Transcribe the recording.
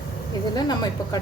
இதில் நம்ம இப்போ கட்